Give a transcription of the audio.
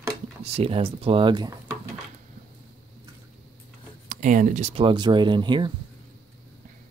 You see it has the plug, and it just plugs right in here.